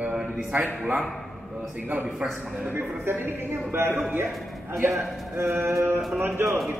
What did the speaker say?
Didesain ulang sehingga lebih fresh. Lebih fresh. Dan ini kayaknya baru ya, agak menonjol gitu.